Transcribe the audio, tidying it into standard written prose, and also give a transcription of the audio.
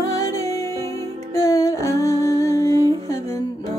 Heartache that I haven't known.